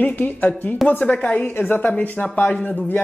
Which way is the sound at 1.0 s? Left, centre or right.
Left.